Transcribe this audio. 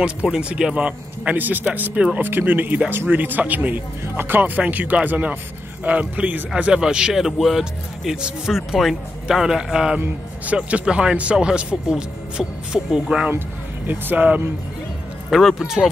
Pulling together, and it's just that spirit of community that's really touched me. I can't thank you guys enough. Please, as ever, share the word. It's Foodpoint down at just behind Selhurst football ground. It's they're open 12.